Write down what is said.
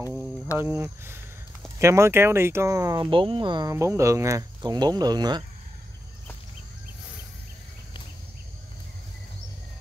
Hơn cái mới kéo đi có 4 đường à, còn 4 đường nữa.